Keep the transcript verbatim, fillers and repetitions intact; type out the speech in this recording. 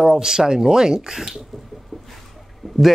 Of same length,